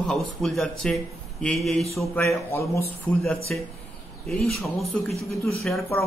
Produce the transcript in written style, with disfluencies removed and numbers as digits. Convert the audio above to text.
Housefull যাচ্ছে, এই এই শো প্রায় অলমোস্ট ফুল যাচ্ছে, এই সমস্ত কিছু কিন্তু শেয়ার করা।